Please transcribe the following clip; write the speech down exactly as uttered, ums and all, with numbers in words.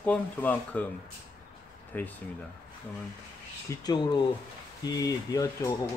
조금 저만큼 돼 있습니다. 그러면 뒤쪽으로, 뒤 리어 쪽으로.